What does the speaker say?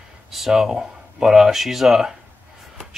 So, but she's